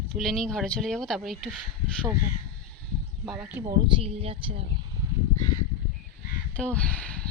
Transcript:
তুলে নিয়ে ঘরে চলে যাবো, তারপরে একটু শোবো। বাবা কি বড় চিল যাচ্ছে দেখো। তো।